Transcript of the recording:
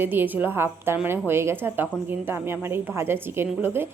দিয়েছিল হাফ, তার মানে হয়ে গেছে। আর তখন কিন্তু আমি আমার এই ভাজা চিকেনগুলোকে।